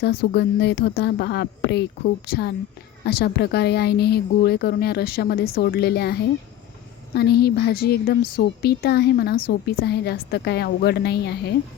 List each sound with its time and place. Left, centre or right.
0.0 s a woman's voice: left